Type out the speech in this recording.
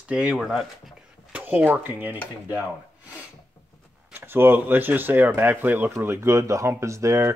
Stay, we're not torquing anything down. So let's just say our back plate looked really good. The hump is there.